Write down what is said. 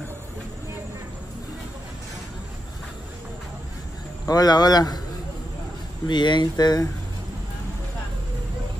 Hola, hola. Bien, ¿ustedes?